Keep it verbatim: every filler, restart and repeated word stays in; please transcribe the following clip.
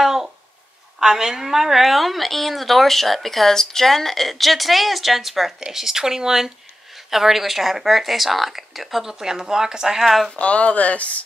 Well, I'm in my room and the door's shut because Jen, Jen, today is Jen's birthday. She's twenty-one. I've already wished her happy birthday, so I'm not gonna do it publicly on the vlog because I have all this.